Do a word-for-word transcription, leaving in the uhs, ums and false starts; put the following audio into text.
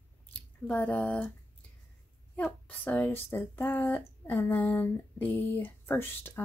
But, uh, yep, so I just did that, and then the first